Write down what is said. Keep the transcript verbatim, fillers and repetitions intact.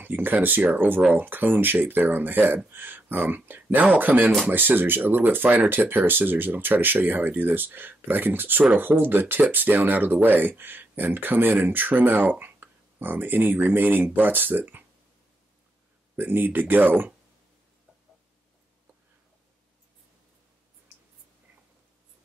You can kind of see our overall cone shape there on the head. Um, now I'll come in with my scissors, a little bit finer tip pair of scissors, and I'll try to show you how I do this. But I can sort of hold the tips down out of the way and come in and trim out um, any remaining butts that, that need to go.